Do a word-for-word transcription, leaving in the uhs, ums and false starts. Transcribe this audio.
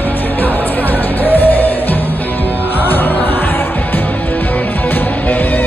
You know it's gonna be alright.